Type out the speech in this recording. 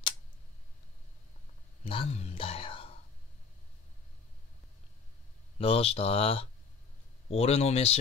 なんだよ。どうした？俺の飯。